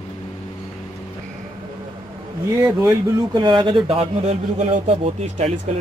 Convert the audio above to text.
ये royal blue colour आएगा, जो डार्क में royal blue colour होता है, बहुत ही स्टाइलिश कलर।